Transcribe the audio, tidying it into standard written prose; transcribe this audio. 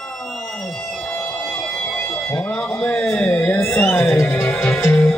On la remet, yes I.